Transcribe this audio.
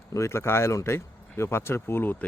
ఇట్లా కాయలు ఉంటాయి, ఇవి పచ్చడి పూలు పూస్తాయి.